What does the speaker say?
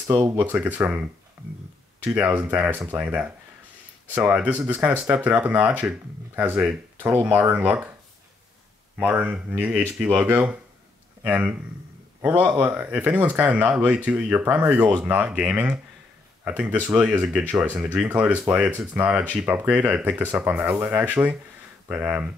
Still looks like it's from 2010 or something like that. So this kind of stepped it up a notch. It has a total modern look, modern new HP logo. And overall, if anyone's kind of not really too, your primary goal is not gaming, I think this really is a good choice. And the DreamColor display, it's not a cheap upgrade. I picked this up on the outlet actually, but